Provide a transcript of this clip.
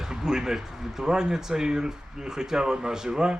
Буйне квітування цієї, хоча вона жива.